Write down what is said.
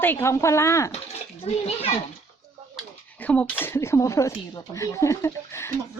ติกของพอลล่า ขมบขมบ สีรถตำรวจ